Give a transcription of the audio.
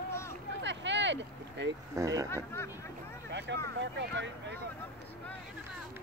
That's ahead. Hey, hey. Back up and mark up, Ava.